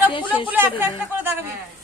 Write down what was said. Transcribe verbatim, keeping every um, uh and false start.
খুলে খুলে একটা একটা করে দেখাবি।